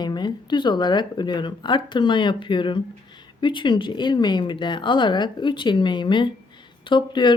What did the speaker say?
Düz olarak örüyorum. Arttırma yapıyorum. Üçüncü ilmeğimi de alarak 3 ilmeğimi topluyorum.